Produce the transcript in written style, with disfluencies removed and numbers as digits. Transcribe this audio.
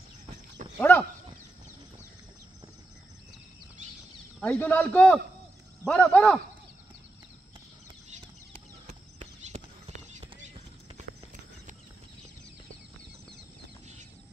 ನೋಡು. 5-4 ಬರೋ ಬರೋ.